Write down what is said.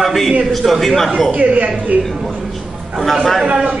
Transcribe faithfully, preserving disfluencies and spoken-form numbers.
πει στο Δήμαρχο το να πάρει.